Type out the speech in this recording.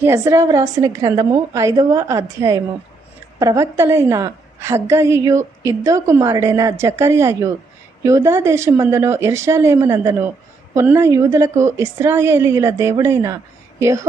Ezra వ్రాసిన గ్రంథము 5వ అధ్యాయము. ప్రవక్తలైన హగ్గయియు ఇద్దో కుమారుడైన జెకర్యాయు యూదాదేశమందును యెరూషలేమునందును ఉన్న యూదులకు ఇశ్రాయేలీయుల దేవుడైన యెహోవా.